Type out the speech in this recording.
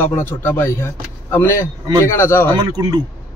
अपना छोटा भाई है। हमने क्या कहना चाहो? अमन कुंडू।